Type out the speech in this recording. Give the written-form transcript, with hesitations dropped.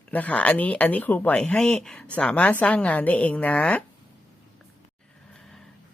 นะคะ อันนี้ครูปล่อยให้สามารถสร้างงานได้เองนะ